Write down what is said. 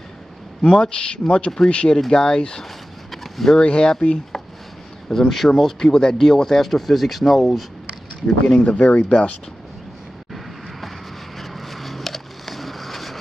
Much, much appreciated, guys. Very happy. As I'm sure most people that deal with astrophysics knows, you're getting the very best.